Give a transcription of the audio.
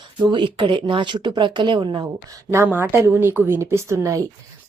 నువ్వు ఇక్కడే నా చుట్టుప్రక్కలే ఉన్నావు. నా మాటలు నీకు వినిపిస్తున్నాయి.